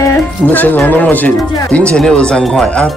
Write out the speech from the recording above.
你的钱怎么那么钱？零钱63块啊。